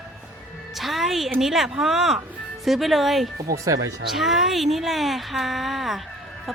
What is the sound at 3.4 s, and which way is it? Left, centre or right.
Speech, right.